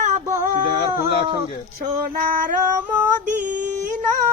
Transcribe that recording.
যাব সোনার মদিনা।